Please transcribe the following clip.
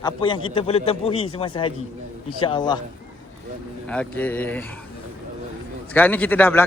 Apa yang kita perlu tempuhi semasa haji. InsyaAllah. Okey. Sekarang ni kita dah belakang.